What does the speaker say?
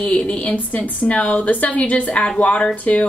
The instant snow, the stuff you just add water to.